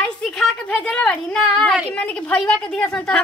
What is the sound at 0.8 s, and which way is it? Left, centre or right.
A woman's voice, centre.